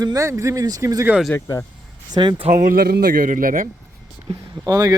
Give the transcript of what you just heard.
Bizim ilişkimizi görecekler. Senin tavırlarını da görürler hem. Ona göre.